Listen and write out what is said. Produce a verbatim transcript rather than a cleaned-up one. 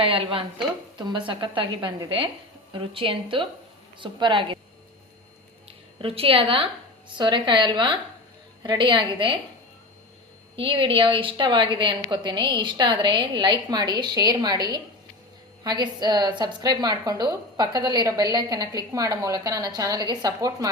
ಹಲ್ವಾ ಅಂತೂ ತುಂಬ ಸಖತ್ತಾಗಿ ಬಂದಿದೆ. ರುಚಿ ಅಂತೂ ಸೂಪರ್ ಆಗಿದೆ. ರುಚಿಯಾದ ಸೋರೆಕಾಯಿ ಹಲ್ವಾ ರೆಡಿಯಾಗಿದೆ. ಈ ವಿಡಿಯೋ ಇಷ್ಟವಾಗಿದೆ ಅನ್ಕೋತೀನಿ. ಇಷ್ಟ ಆದರೆ ಲೈಕ್ ಮಾಡಿ, ಶೇರ್ ಮಾಡಿ, ಹಾಗೆ ಸಬ್ಸ್ಕ್ರೈಬ್ ಮಾಡಿಕೊಂಡು ಪಕ್ಕದಲ್ಲಿರೋ ಬೆಲ್ಲೈಕನ್ನ ಕ್ಲಿಕ್ ಮಾಡೋ ಮೂಲಕ ನನ್ನ ಚಾನಲ್ಗೆ ಸಪೋರ್ಟ್ ಮಾಡಿ.